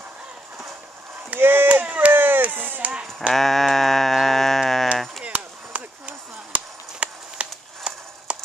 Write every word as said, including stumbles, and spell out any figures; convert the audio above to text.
Yay, Chris! Ah. Thank you. That was a close one.